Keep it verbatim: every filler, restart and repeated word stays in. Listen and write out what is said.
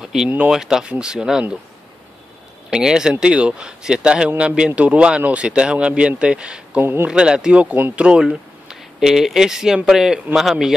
Y no está funcionando. En ese sentido, si estás en un ambiente urbano, si estás en un ambiente con un relativo control, eh, es siempre más amigable.